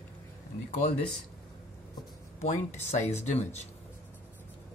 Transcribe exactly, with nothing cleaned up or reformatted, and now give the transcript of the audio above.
And we call this a point sized image.